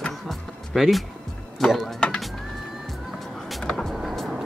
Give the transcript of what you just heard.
Ready? Yeah.